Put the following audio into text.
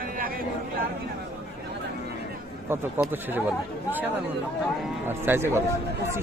কত কত শেষে বলেন? আর চাইছে কত?